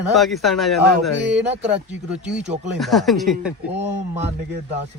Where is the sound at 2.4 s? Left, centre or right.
Right.